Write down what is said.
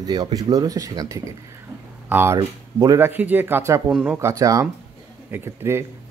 যে অফিসগুলো রয়েছে সেখান থেকে। আর বলে রাখি যে কাঁচা পণ্য, কাঁচা আম, এক্ষেত্রে।